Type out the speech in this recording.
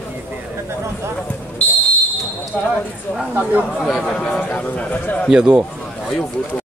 Io tu.